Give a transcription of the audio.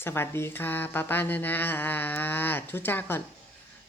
สวัสดีค่ะป้าป้านานาอาทุจ้าก่อน